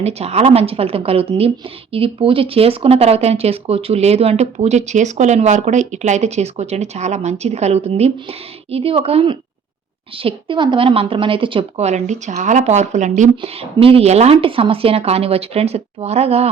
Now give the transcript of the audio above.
చాలా మంచి ఫలితం కలుగుతుంది. ఇది పూజ చేసుకున్న తర్వాత అయినా చేసుకోవచ్చు, లేదు అంటే పూజ చేసుకోలేని వారు కూడా ఇట్లా అయితే చేసుకోవచ్చు అండి. చాలా మంచిది కలుగుతుంది. ఇది ఒక శక్తివంతమైన మంత్రం అని అయితే చెప్పుకోవాలండి. చాలా పవర్ఫుల్ అండి. మీది ఎలాంటి సమస్య అయినా కానివ్వచ్చు ఫ్రెండ్స్, త్వరగా.